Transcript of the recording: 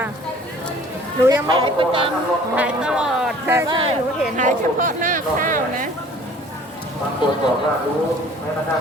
หนูยังไม่ ขายประจำขายตลอด ใช่ใช่หนูเห็น ขายเฉพาะหน้าข้าวนะ บางคนบอกว่ารู้แม้กระทั่ง